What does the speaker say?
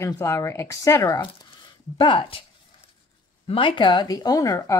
Flower, etc. But Micah, the owner